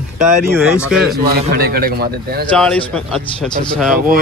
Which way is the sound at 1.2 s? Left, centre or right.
Right.